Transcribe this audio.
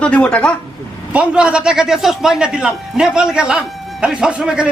দিব টাকা? 15,000 টাকা দিয়ে চশমা না দিলাম, নেপাল গেলাম, খালি সবসময় খালি।